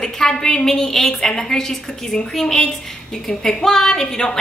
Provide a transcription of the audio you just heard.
The Cadbury mini eggs and the Hershey's cookies and cream eggs. You can pick one. If you don't